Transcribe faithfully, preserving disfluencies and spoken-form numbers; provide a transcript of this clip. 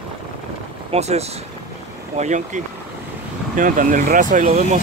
Moses Guayonqui, Jonathan del Razo, ahí lo vemos.